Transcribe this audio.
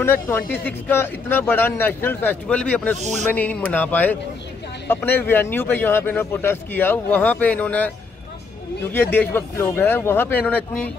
उन्होंने 26 का इतना बड़ा नेशनल फेस्टिवल भी अपने स्कूल में नहीं मना पाए, अपने वेन्यू पे यहाँ पे इन्होंने प्रोटेस्ट किया। वहाँ पे इन्होंने, क्योंकि ये देशभक्त लोग हैं, वहाँ पे इन्होंने इतनी।